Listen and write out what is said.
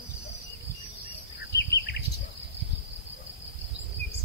(no speech)